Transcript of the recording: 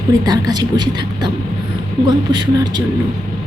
করে তার কাছে বসে থাকতাম গল্প শোনার জন্য।